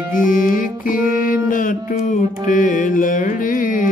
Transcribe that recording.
की न टूटे लड़ी।